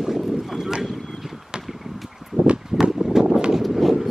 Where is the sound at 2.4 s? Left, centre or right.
Right.